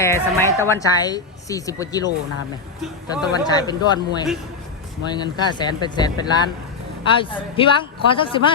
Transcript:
แต่สมัยตะวันฉาย 40 กว่ากิโลนะครับเนี่ยจนตะวันฉายเป็นยอดมวย มวยเงินค่าแสนเป็นแสนเป็นล้าน พี่วังขอสัก15